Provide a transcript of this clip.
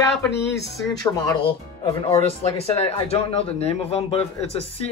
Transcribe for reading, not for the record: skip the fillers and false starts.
Japanese signature model of an artist. Like I said, I don't know the name of them, but it's a